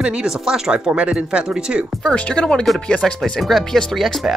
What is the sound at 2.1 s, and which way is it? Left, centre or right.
Speech, left.